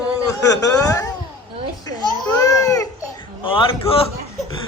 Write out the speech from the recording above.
Arka.